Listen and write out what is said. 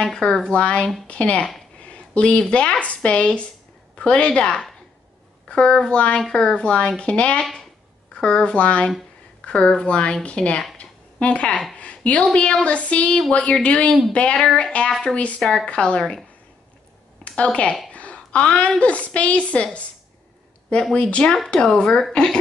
Curved line, connect. Leave that space, put a dot. Curved line, curved line, connect. Curved line, curved line, connect. Okay, you'll be able to see what you're doing better after we start coloring. Okay, on the spaces that we jumped over,